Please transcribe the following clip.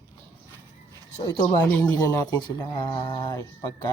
So ito bali hindi na natin sila pagka.